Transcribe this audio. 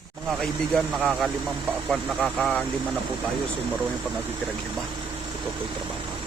Mga kaibigan, nakakalima na po tayo. So marami pa natitirang lima. Ito po yung trabaho natin.